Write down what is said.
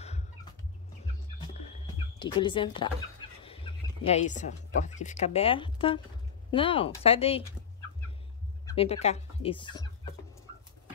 Aqui que eles entraram. E aí, essa porta aqui fica aberta. Não, sai daí. Vem pra cá. Isso.